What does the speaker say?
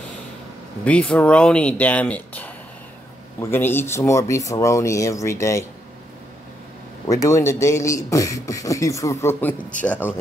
Beefaroni, damn it. We're gonna eat some more beefaroni every day. We're doing the daily beefaroni challenge.